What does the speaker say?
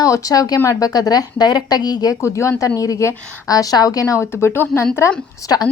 ಒಚ್ಚಾವಿಗೆ ಮಾಡಬೇಕಾದ್ರೆ ಡೈರೆಕ್ಟಾಗಿ ಹೀಗೆ ಕುದಿಯುವಂಥ ನೀರಿಗೆ ಶಾವಿಗೆನ ಒತ್ಬಿಟ್ಟು ನಂತರ.